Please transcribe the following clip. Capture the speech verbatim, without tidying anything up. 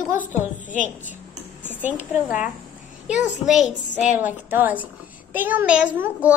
Gostoso, gente. Vocês têm que provar. E os leites zero lactose têm o mesmo gosto.